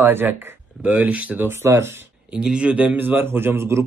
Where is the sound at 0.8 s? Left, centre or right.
Right.